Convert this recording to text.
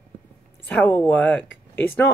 It's how I work. It's not.